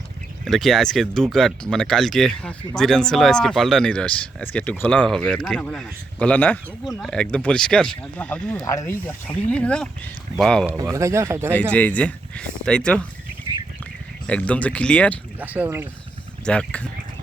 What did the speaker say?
এটা কি আজকে দু কাঠ, মানে কালকে জিরান ছিল, আজকে পাল্টা নিরস, আজকে একটু ঘোলা হবে আর কি। ঘোলা না, একদম পরিষ্কার। বাহ বাহ বাহ, এই যে, এই যে, তাই তো একদম যে ক্লিয়ার। যাক।